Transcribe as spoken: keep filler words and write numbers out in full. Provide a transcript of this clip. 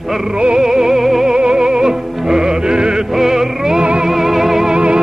Terrò, di terrò.